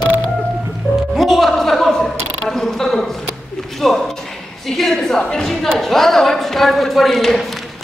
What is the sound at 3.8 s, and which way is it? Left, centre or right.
A woman's voice, centre.